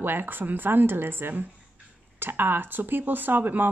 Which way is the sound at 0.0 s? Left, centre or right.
Right.